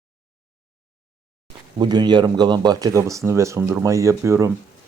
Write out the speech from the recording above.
Bugün yarım kalan bahçe kapısını ve sundurmayı yapıyorum.